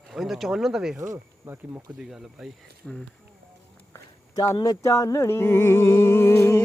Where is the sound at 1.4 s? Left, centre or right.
Right.